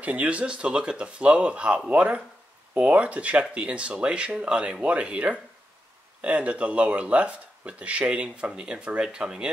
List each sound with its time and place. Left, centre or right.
0.0 s speech: centre